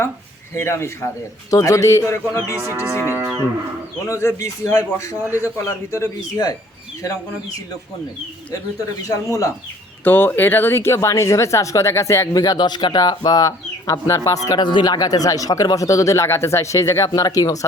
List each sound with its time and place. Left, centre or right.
0.5 s a man's voice: left
2.9 s speech: right
4.1 s a man's voice: left
6.3 s speech: left
9.0 s speech: left
10.0 s a man's voice: left
12.3 s speech: left
14.5 s speech: left
14.9 s speech: left
17.1 s speech: left